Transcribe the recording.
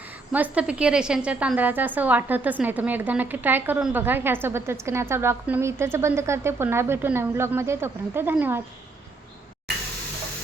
मस्तपैकी रेशनच्या तांदळाचं असं वाटतच नाही. तुम्ही एकदा नक्की ट्राय करून बघा. ह्यासोबतच कण्याचा ब्लॉग मी इथंच बंद करते. पुन्हा भेटू नवीन ब्लॉगमध्ये, तोपर्यंत धन्यवाद.